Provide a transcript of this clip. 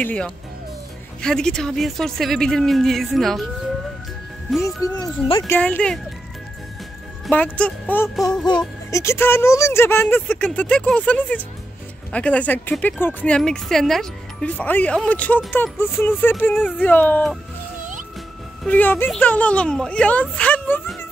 Geliyor. Hadi git abiye sor, sevebilir miyim diye izin al. Ne bilmiyorsun? Bak geldi. Baktı. Ho ho ho. İki tane olunca bende sıkıntı. Tek olsanız hiç. Arkadaşlar köpek korkusunu yenmek isteyenler. Ay ama çok tatlısınız hepiniz ya. Rüya biz de alalım mı? Ya sen nasıl bir